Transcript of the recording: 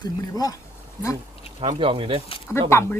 ถิ่มมันดีบ่นะ ถามพี่ออกนี่เด้ เอาไปปั๊มมัน